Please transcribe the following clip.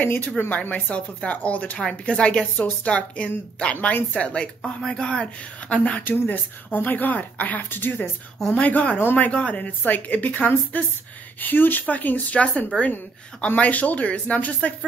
I need to remind myself of that all the time because I get so stuck in that mindset, like, oh my God, I'm not doing this. Oh my God, I have to do this. Oh my God, oh my God. And it's like, it becomes this huge fucking stress and burden on my shoulders. And I'm just like, for